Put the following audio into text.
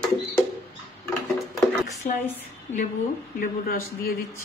এক স্লাইস লেবুর রস দিয়ে দিচ্ছি।